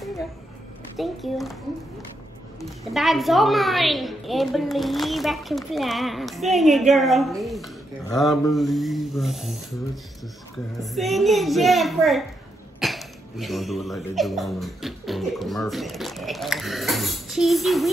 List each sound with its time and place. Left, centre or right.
0.9 s a woman's voice: centre
2.6 s a woman's voice: centre
10.8 s a woman's voice: centre